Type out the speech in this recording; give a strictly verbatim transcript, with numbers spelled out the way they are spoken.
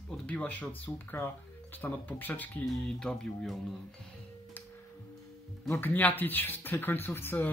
Odbiła się od słupka, czy tam od poprzeczki i dobił ją. No, no Gnjatić w tej końcówce.